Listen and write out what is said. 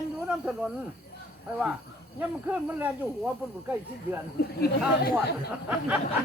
อยู่นำถนน ไปว่า ยามมื้อคืนมันแล่นอยู่หัวเพิ่นใกล้สิเดือน ค่างวด